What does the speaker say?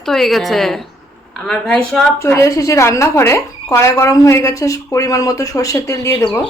হয়ে গেছে। আমার ভাই সব চলে এসেছি রান্নাঘরে। কড়াই গরম হয়ে গেছে, পরিমাণ মতো সর্ষের তেল দিয়ে দেবো।